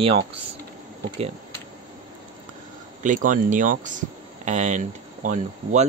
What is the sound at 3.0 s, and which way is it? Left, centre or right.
Speech, right.